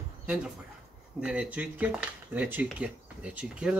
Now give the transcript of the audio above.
Dentro, fuera. Derecho, izquierdo, derecho, izquierdo, derecho, izquierdo.